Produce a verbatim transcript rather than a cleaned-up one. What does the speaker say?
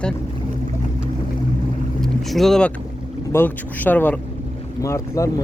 Şurada da bak balıkçı kuşlar var. Martılar mı?